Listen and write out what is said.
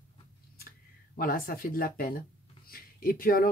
Voilà, ça fait de la peine. Et puis alors,